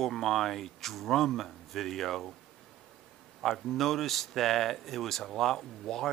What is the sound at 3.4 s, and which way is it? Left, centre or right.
Speech, centre.